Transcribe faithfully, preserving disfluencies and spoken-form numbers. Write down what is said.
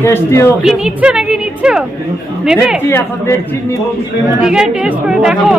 কি নিচ্ছ নাকি নিচ্ছ? নেবে? এখন দেখছি, নিবো। ঠিক আছে, টেস্ট করে দেখো।